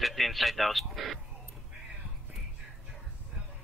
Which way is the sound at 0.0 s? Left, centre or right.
Centre.